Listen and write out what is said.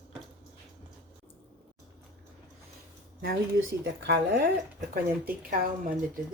Now you see the color கொஞ்சம் திக்காகவும் வந்துட்டுது.